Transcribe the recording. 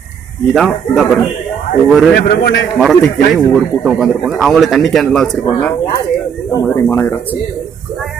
இதுதான் இந்த பாருங்க, ஒவ்வொரு மரத்துக்கு கீழே ஒவ்வொரு கூட்டம் உட்காந்துருப்பாங்க. அவங்களே தண்ணி கேன் எல்லாம் வச்சுருப்பாங்க. மதுரை மாநகராட்சி.